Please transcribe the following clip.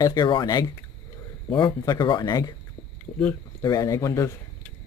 It's like a rotten egg. What? It's like a rotten egg. It does. The rotten egg one does.